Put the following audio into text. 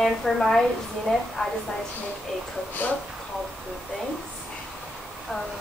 And for my Zenith, I decided to make a cookbook called Food Things.